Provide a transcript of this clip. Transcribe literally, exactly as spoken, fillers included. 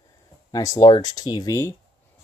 Nice large T V.